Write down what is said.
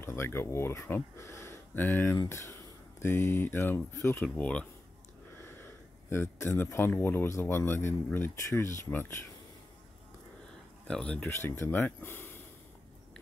They got water from, and the filtered water. And the pond water was the one they didn't really choose as much. That was interesting to note.